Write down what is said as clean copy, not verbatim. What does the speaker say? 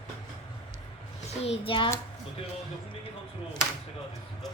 시작. 노태현 홍민기 선수로 교체가 됐습니다.